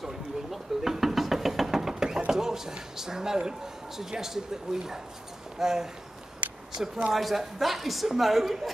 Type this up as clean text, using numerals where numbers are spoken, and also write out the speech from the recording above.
Sorry, you will not believe this. Her daughter, Simone, suggested that we surprise her. That is Simone.